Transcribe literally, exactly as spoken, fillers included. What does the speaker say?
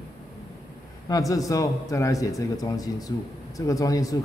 那这时候再来写这个中心数，这个中心数。